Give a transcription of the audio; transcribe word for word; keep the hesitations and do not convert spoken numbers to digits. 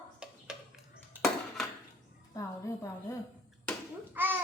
เป่าเด้อเป่าเด้อ